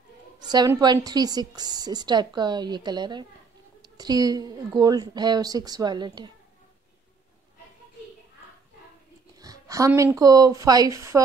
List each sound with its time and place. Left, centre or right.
0.4 s a woman's voice: centre
9.4 s a woman's voice: centre